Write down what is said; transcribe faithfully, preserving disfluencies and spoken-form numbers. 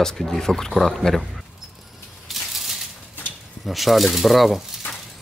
De făcut curat mereu. Așa, Alex, bravo!